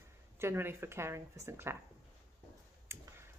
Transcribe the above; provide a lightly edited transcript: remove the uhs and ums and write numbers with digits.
Generally for caring for St Clair.